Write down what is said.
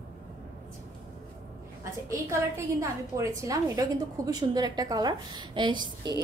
আচ্ছা, এই কালারটাই কিন্তু আমি পরেছিলাম, এটাও কিন্তু খুবই সুন্দর একটা কালার।